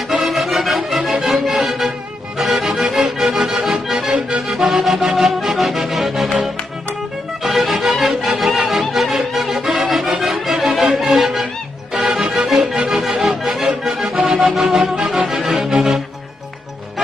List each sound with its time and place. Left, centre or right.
0.1 s music: centre
2.3 s accordion: centre
4.1 s music: centre
4.5 s music: centre
7.4 s music: centre